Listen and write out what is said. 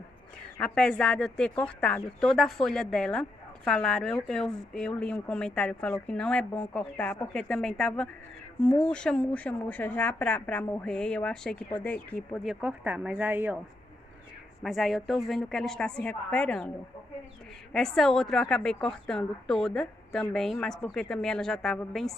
Apesar de eu ter cortado toda a folha dela, falaram, eu li um comentário que falou que não é bom cortar, porque também tava murcha, murcha, murcha já pra morrer. Eu achei que podia cortar, mas aí, ó. Mas aí eu tô vendo que ela está se recuperando. Essa outra eu acabei cortando toda também, mas porque também ela já tava bem